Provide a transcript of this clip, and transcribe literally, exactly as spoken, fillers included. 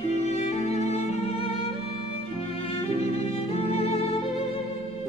(no speech)